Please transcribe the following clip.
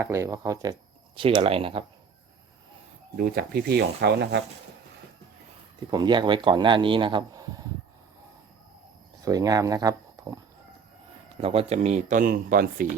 เลยว่าเขาจะชื่ออะไรนะครับ ดูจากพี่ๆของเขานะครับ ที่ผมแยกไว้ก่อนหน้านี้นะครับ สวยงามนะครับผม เราก็จะมีต้นบอนสี